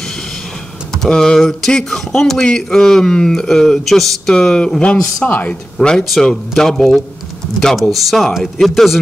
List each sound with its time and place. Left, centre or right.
0.9 s a man's voice: centre
4.3 s a man's voice: centre
5.2 s speech: left
5.8 s a man's voice: centre
7.9 s speech: centre